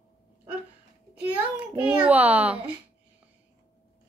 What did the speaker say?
귀여운. 우와.